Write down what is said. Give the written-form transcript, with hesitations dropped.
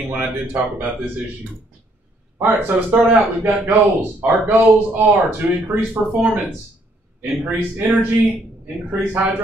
When I did talk about this issue. All right, so to start out, we've got goals. Our goals are to increase performance, increase energy, increase.